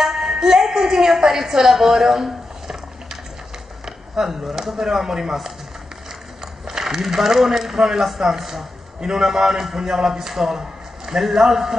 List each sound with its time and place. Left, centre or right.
0.0 s music: centre
1.5 s a sound: centre
4.5 s a man's voice: centre
6.8 s a man's voice: centre
10.3 s a man's voice: centre